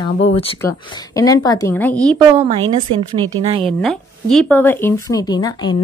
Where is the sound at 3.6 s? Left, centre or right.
Centre.